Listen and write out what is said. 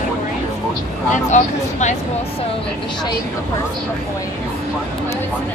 And it's all customizable, so like the shape, the person, the voice.